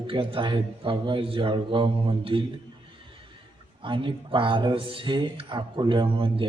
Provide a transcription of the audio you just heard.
तालुक्यात आहेत बघा, जळगावमधील, आणि पारस हे अकोल्यामध्ये.